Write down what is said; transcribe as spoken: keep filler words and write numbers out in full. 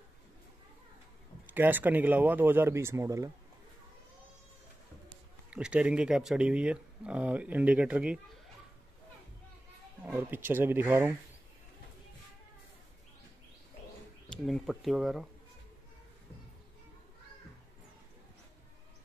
Cash का निकला हुआ दो हज़ार बीस मॉडल है। स्टीयरिंग की कैप चढ़ी हुई है, इंडिकेटर की, और पीछे से भी दिखा रहा हूँ लिंक पट्टी वगैरह।